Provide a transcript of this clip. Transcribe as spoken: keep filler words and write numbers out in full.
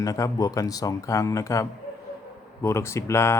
นะครับ บวกกันสองครั้งนะครับ บวกหลักสิบล่าง